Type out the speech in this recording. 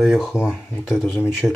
Заехала вот эта замечательная.